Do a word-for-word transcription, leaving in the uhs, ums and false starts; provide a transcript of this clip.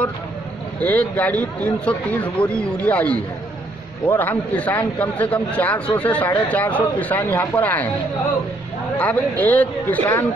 एक गाड़ी तीन सौ तीस बोरी यूरिया आई है और हम किसान कम से कम चार सौ से साढ़े चार सौ किसान यहाँ पर आए हैं। अब एक किसान।